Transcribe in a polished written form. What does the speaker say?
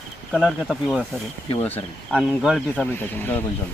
Colour त्याचा पिवळसर आहे. पिवळसर आहे. आणि गळ बी चालू आहे त्याच्यामध्ये. गळ पण चालू.